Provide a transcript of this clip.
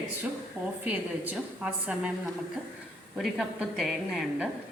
വെച്ചു, ഓഫ് ചെയ്ത് വെച്ചു. ആ സമയം നമുക്ക് ഒരു കപ്പ് തേങ്ങയുണ്ട്.